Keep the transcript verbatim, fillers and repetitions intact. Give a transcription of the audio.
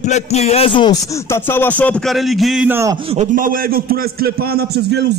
Kompletnie Jezus, ta cała szopka religijna, od małego, która jest klepana przez wielu.